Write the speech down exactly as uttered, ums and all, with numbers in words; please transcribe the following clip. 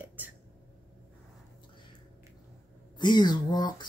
These walks.